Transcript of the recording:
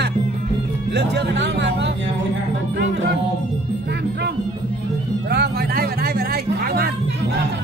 លើកជើងកណ្ដាលមក ញ៉ាមួយហាក់បង្គោលក្រហម ត្រង់វាយដៃវាយដៃវាយដៃហើយមក។